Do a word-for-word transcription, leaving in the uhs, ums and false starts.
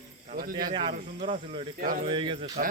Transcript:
আরো সুন্দর আছিল, এটা কালো হয়ে গেছে।